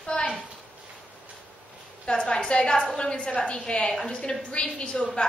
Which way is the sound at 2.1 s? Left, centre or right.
Centre.